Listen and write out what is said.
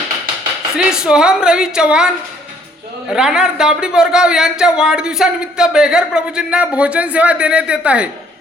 श्री सोहम रवी चव्हाण, राहणार दाभडी बोरगाव यांच्या वाढदिवसानिमित्त बेघर प्रभूजींना भोजन सेवा देण्यात येत आहे.